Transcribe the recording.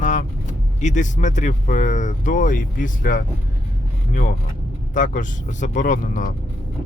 І 10 метрів до і після нього. Також заборонено.